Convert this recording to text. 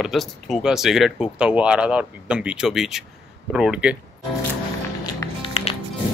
ज़बरदस्त थूका, सिगरेट फूकता हुआ आ रहा था और एकदम बीचों बीच रोड के।